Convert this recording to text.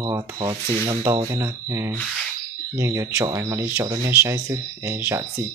Thov txim ntau ntau thiab na. Yeej yuav tsom mam li tsom rau nej saib xwb es zam txim.